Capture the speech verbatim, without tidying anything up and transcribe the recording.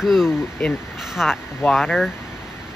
Goo in hot water.